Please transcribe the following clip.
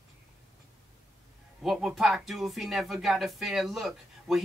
What would Pac do if he never got a fair look? Would